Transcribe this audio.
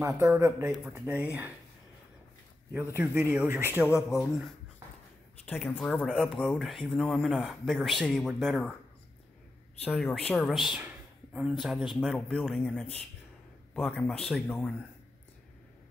My third update for today. The other two videos are still uploading. It's taking forever to upload, even though I'm in a bigger city with better cellular service. I'm inside this metal building and it's blocking my signal, and